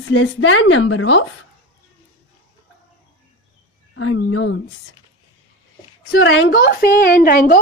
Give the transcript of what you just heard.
Less than number of unknowns. So rank of A and rank